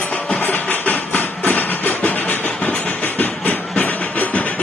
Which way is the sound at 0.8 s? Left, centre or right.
Left.